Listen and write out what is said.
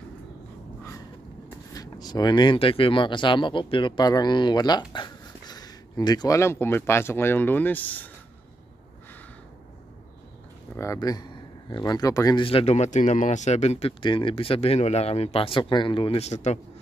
So hinihintay ko yung mga kasama ko pero parang wala. Hindi ko alam kung may pasok ngayong Lunes. Grabe. Ewan ko, pag hindi sila dumating ng mga 7:15, ibig sabihin wala kaming pasok ngayong Lunes na to.